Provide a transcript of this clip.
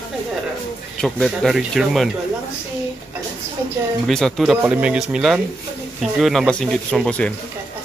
Coklat dari Jerman. Beli satu dapat RM5.9, tiga RM16.90.